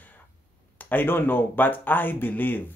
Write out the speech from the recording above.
I don't know, but I believe.